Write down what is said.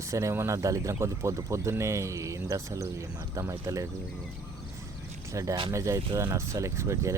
చూస్తేనేమో నా దరిద్రం కొద్ది పొద్దు పొద్దున్నే ఏంది అసలు ఏం అర్థమవుతలేదు. ఇట్లా డ్యామేజ్ అవుతుందని అస్సలు ఎక్స్పెక్ట్ చేయలేదు.